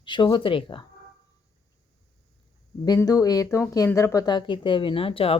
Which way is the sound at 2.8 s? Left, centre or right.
Centre.